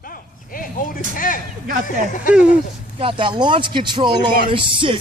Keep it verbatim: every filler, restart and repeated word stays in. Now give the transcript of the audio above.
And old as hell. Got that, got that launch control on and shit.